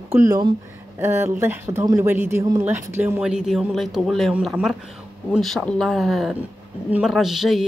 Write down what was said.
كلهم. الله يحفظهم لوالديهم، الله يحفظ لهم والديهم، الله يطول لهم العمر. وان شاء الله المرة الجاية.